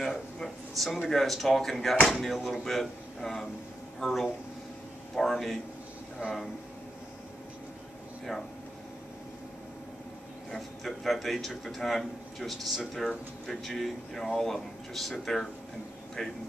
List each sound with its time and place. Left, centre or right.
0.0 s a sound: centre
1.0 s a man's voice: centre
6.2 s speech: right
8.3 s a man's voice: centre
10.5 s a man's voice: centre